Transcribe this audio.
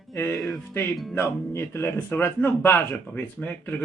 W tej, no nie tyle restauracji, no barze powiedzmy, którego